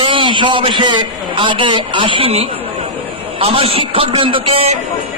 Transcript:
এই সমাবেশে আগে আসিনি। আমার শিক্ষকবৃন্দকে।